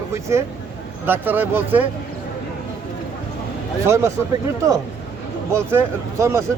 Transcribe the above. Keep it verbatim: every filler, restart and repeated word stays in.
কইছে, ডাক্তাররাই বলছে ছয় মাসের প্রেগনেন্ট তো, বলছে ছয় মাসের।